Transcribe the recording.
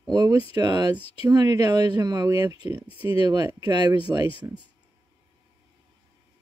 or withdraws $200 or more, we have to see their driver's license.